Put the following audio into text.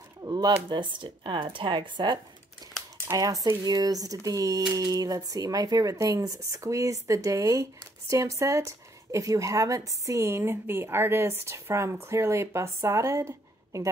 Love this tag set. I also used the, let's see, My Favorite Things Squeeze the Day stamp set. If you haven't seen the artist from Clearly Besotted, I think